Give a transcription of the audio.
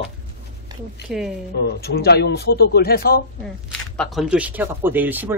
오케이. 종자용 소독을 해서 딱 건조시켜 갖고 내일 심을.